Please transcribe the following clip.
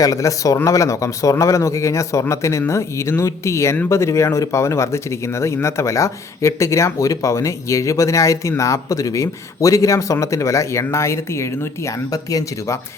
കേരളത്തിലെ സ്വർണ്ണവില നോക്കാം. സ്വർണ്ണവില നോക്കിക്കഴിഞ്ഞാൽ സ്വർണ്ണത്തിന് ഇന്ന് 280 രൂപയാണ് ഒരു പവന് വർദ്ധിച്ചിരിക്കുന്നത്. ഇന്നത്തെ വില 8 ഗ്രാം ഒരു പവന് 70,040 രൂപയും 1 ഗ്രാം സ്വർണ്ണത്തിന്റെ വില 8,755 രൂപ.